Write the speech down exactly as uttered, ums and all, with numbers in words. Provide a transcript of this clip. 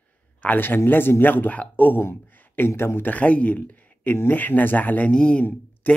علشان لازم ياخدوا حقهم. انت متخيل ان إحنا زعلانين؟